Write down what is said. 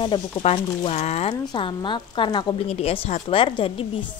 Ada buku panduan, sama karena aku belinya di Ace Hardware jadi bisa.